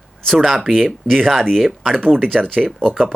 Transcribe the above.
സുഡാപ്പിയെയും ജിഹാദിയെയും അടുപ്പുകൂട്ടി ചർച്ചയും ഒക്കെ.